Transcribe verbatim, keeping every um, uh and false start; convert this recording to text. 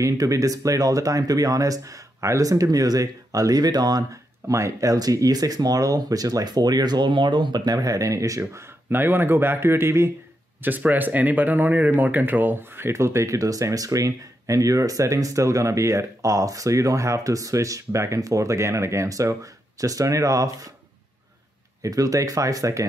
To be displayed all the time. To be honest, I listen to music, I leave it on my L G E six model, which is like four years old model, but never had any issue. Now you wanna go back to your T V, just press any button on your remote control, it will take you to the same screen, and your setting's still gonna be at off, so you don't have to switch back and forth again and again. So just turn it off. It will take five seconds.